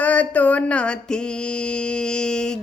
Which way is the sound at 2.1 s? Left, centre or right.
Centre.